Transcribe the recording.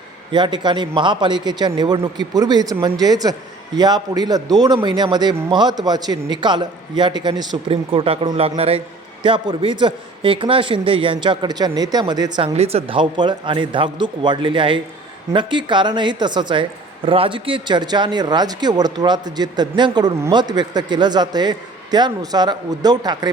या ठिकाणी महापालिकेच्या निवडणुकीपूर्वीच म्हणजेच यापुढील 2 महिन्यामध्ये महत्त्वाचे निकाल या ठिकाणी सुप्रीम कोर्टाकडून लागणार आहे. त्यापूर्वीच एकनाथ शिंदे यांच्याकडच्या नेत्यामध्ये चांगलीच धावपळ आणि धाकधूक वाढलेली आहे. नक्की कारणही तसंच आहे. राजकीय चर्चा आणि राजकीय वर्तुळात जे तज्ज्ञांकडून मत व्यक्त केलं जातं आहे, त्यानुसार उद्धव ठाकरे.